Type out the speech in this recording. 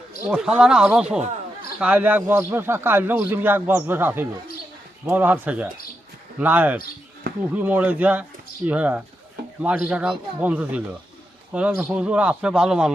ও শালারা আরও চোর। কাল এক বদমাস, কাল না ওদিনকে এক বদমাস আসিল বড় হাট থেকে, নায়ের টুপি মরে দিয়ে ই হয়ে মাটি কাটা বন্ধ ছিল। বললাম, হুজুর আপনি ভালো মানুষ।